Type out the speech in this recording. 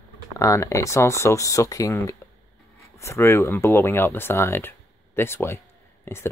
And it's also sucking through and blowing out the side this way instead.